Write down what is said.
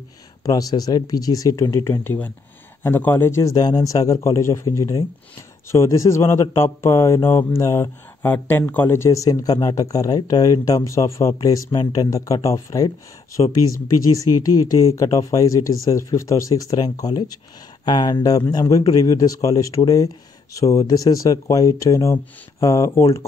Process, right? PGCET 2021. And the college is Dayananda Sagar College of Engineering. So this is one of the top, 10 colleges in Karnataka, right? In terms of placement and the cutoff, right? So PGCET, cutoff wise, it is the 5th or 6th rank college. And I'm going to review this college today. So this is a quite, old